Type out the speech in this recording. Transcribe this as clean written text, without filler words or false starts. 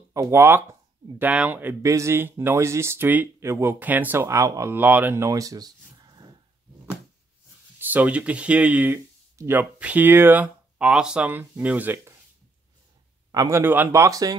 A walk down a busy, noisy street, it will cancel out a lot of noises. So you can hear your pure, awesome music. I'm going to do unboxing.